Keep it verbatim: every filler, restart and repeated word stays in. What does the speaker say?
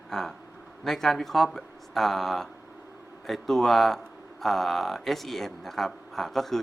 ในการวิเคราะห์ ไอตัว S E M นะครับก็คือ